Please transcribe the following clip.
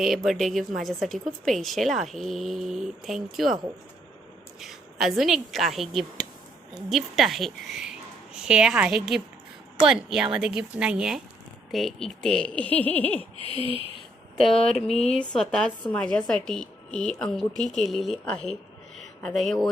हे birthday gift माझ्यासाठी खूप स्पेशल आहे. Thank you. आहो, अजून एक आहे गिफ्ट. गिफ्ट आहे, हे आहे गिफ्ट, पण यामध्ये गिफ्ट नाही आहे, ते इथे. तर मी स्वतःच माझ्यासाठी ही अंगुठी केलेली आहे. आता हे.